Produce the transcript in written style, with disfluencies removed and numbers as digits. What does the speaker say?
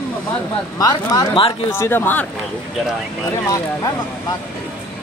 Mark, Mark, you see the mark.